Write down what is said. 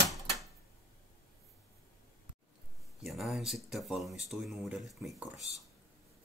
Ja näin sitten valmistui nuudelit mikrossa.